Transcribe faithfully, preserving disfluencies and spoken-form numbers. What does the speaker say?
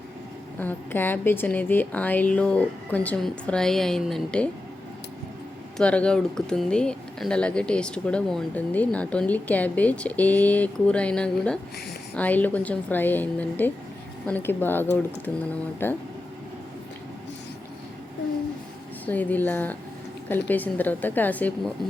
Cabbage అనేది ఆయిల్లో కొంచెం ఫ్రై అయిందంటే త్వరగా ఉడుకుతుంది అండ్ అలాగే టేస్ట్ కూడా బాగుంటుంది. Not only cabbage, ఏ కూర అయినా కూడా ఆయిల్లో కొంచెం ఫ్రై అయిందంటే మనకి బాగా ఉడుకుతుంది అన్నమాట. సో ఇది ఇలా కలిపేసిన తర్వాత కాసేపు.